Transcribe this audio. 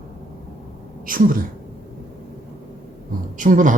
충분해. 충분하고.